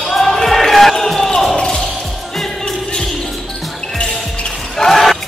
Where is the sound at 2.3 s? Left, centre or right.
Centre.